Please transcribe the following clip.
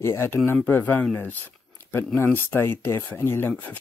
It had a number of owners, but none stayed there for any length of